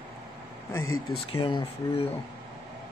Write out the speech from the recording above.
I hate this camera for real.